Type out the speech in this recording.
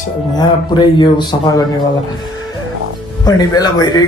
यहाँ पुरै यो सफा गर्नेवाला पर्ने बेला भइरहेको।